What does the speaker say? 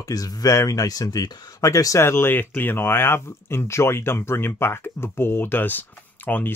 Is very nice indeed. Like I've said lately, you know, I have enjoyed them bringing back the borders on these.